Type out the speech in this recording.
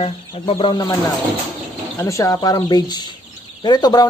Nagba-brown naman na. Ano siya, parang beige. Pero ito brown.